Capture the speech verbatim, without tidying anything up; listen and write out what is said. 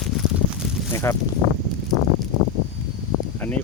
นี่ครับ อันนี้